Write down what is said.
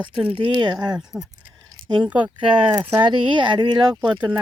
వస్తుంది. ఇంకొకసారి అడవిలోకి పోతున్నా.